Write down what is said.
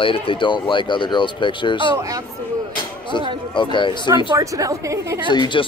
If they don't like other girls' pictures? Oh, absolutely. So, okay. So unfortunately. So you just